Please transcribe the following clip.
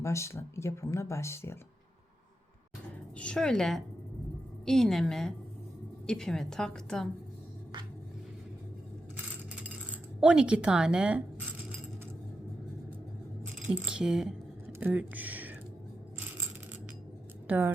Yapımına başlayalım. Şöyle iğnemi, ipimi taktım. 12 tane, 2, 3, 4.